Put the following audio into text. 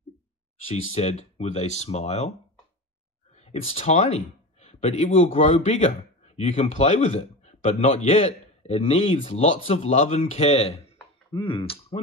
she said with a smile. It's tiny, but it will grow bigger. You can play with it, but not yet. It needs lots of love and care.